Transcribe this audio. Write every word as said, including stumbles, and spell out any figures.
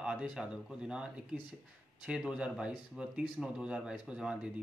आदेश यादव को दिनांक इक्कीस छः दो हज़ार बाईस व तीस नौ दो हज़ार बाईस को जमानत दे दी।